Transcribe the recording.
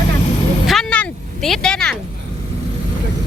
คันนั้นติดเด้นั่น